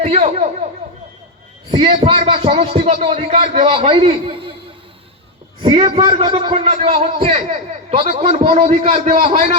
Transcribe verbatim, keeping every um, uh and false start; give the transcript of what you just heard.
CFR বা সমষ্টিগত অধিকার দেওয়া হয়নি। সিএফআর যতক্ষণ না দেওয়া হচ্ছে, ততক্ষণ বন অধিকার দেওয়া হয় না।